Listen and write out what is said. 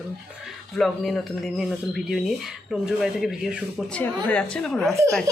Blog নিয়ে, নতুন দিন নিয়ে, নতুন ভিডিও নিয়ে। রমজুর বাড়ি থেকে ভিডিও শুরু করছি। আর কোথায় যাচ্ছেন এখন রাস্তায়।